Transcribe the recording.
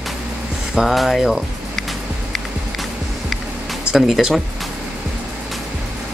File. It's gonna be this one.